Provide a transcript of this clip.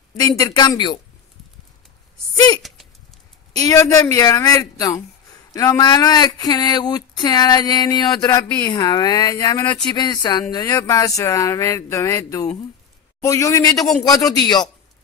De intercambio. Sí. Y yo también, Alberto. Lo malo es que le guste a la Jenny otra pija, ¿ves? Ya me lo estoy pensando. Yo paso, Alberto, ve tú. Pues yo me meto con cuatro tíos.